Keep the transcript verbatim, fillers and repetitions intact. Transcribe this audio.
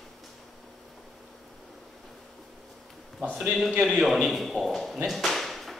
まあ、すり抜けるようにこうね。